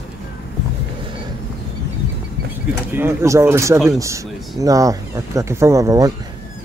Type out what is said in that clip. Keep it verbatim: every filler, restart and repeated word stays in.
That was all the sevens. Nah, I, I can film whatever I want.